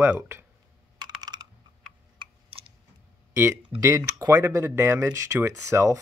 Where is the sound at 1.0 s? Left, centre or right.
Right.